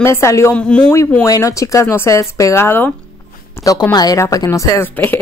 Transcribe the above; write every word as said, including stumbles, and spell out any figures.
Me salió muy bueno, chicas, no se ha despegado. Toco madera para que no se despegue.